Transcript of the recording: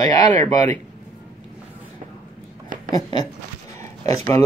Say hi to everybody. That's my